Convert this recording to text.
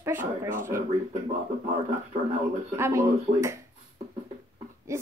Special I got Christian. everything but the part after. Now listen I mean, closely. This